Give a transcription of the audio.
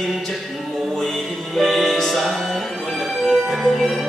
ចិត្តមួយសែនគួរនឹកគិត។